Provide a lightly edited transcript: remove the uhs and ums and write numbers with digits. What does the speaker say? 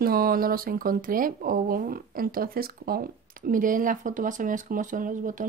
No los encontré. Entonces miré en la foto más o menos cómo son los botones.